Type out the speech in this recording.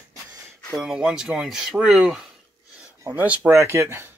But then the ones going through on this bracket